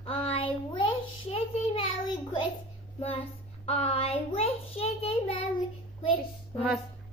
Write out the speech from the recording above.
I wish you a Merry Christmas. I wish you a Merry Christmas.